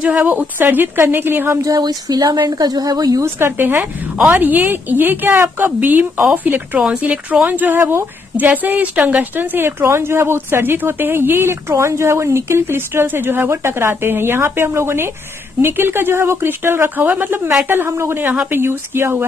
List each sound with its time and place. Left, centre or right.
0.0 s a woman's voice: centre
1.6 s speech: right
3.2 s a woman's voice: right